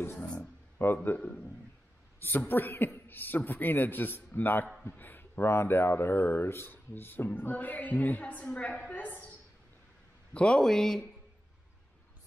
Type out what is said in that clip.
Not. Well, Sabrina just knocked Rhonda out of hers. Chloe, are you gonna have some breakfast? Chloe!